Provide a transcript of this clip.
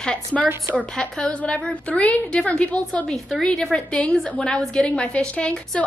PetSmarts or Petco's, whatever. 3 different people told me 3 different things when I was getting my fish tank. So